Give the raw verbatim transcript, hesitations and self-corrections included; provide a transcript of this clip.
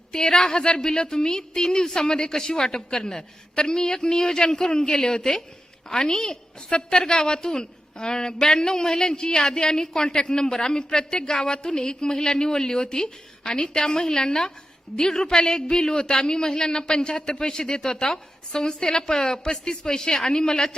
तेरा हजार बिलं तुम्ही तीन दिवसामध्ये कशी वाटप करणार? तर मी एक नियोजन करून गेले होते आणि सत्तर गावातून ब्याण्णव महिलांची यादी आणि कॉन्टॅक्ट नंबर, आम्ही प्रत्येक गावातून एक महिला निवडली होती आणि त्या महिलांना दीड रुपयाला एक बिल होतं. आम्ही महिलांना पंच्याहत्तर पैसे देत होतो, संस्थेला प- पस्तीस पैसे आणि मला.